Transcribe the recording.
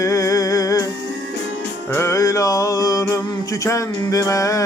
Öyle ağırım ki kendime.